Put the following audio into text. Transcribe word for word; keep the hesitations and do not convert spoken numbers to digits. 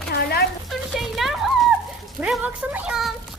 Şekerler, bir sürü şeyler var. Buraya baksana ya.